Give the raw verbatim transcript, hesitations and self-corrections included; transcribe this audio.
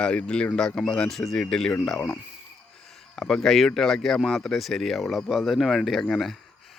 ഇഡ്ഡലി ഉണ്ടാക്കുമ്പോൾ അതനുസരിച്ച് ഇഡ്ഡലി ഉണ്ടാവണം. അപ്പം കൈയിട്ട് ഇളക്കിയാൽ മാത്രമേ ശരിയാവുള്ളൂ. അപ്പോൾ അതിന് വേണ്ടി അങ്ങനെ.